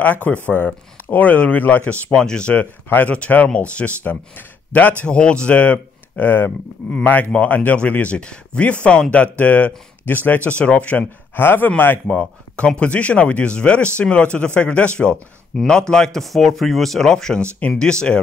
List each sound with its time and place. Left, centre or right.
0.0 s speech: left
2.1 s speech: centre
2.6 s speech: left
4.0 s speech: left
5.0 s speech: centre
11.3 s speech: left
12.1 s speech: left